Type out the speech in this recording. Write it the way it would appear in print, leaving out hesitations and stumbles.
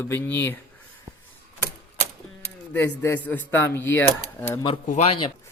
Глибині десь ось там є маркування.